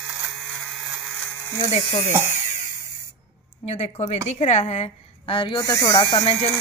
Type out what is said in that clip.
यो देखो बे, यो देखो बे, दिख रहा है। और यो तो थोड़ा सा मैं जल्दी।